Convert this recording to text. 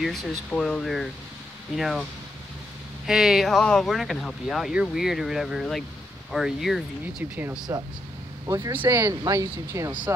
You're so spoiled, or, you know, hey, oh, we're not gonna help you out, you're weird or whatever, like, or your YouTube channel sucks. Well, if you're saying my YouTube channel sucks,